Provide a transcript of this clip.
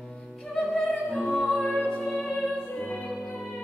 Che per dolci lusinghe.